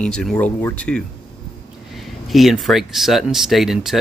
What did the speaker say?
In World War II. He and Frank Sutton stayed in touch.